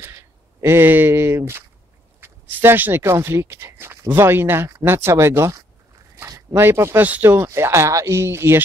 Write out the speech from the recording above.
Straszny konflikt, wojna na całego. No i po prostu, i jeszcze